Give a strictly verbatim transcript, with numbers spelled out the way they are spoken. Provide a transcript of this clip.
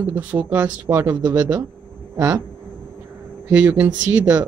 To the forecast part of the weather app. Here you can see the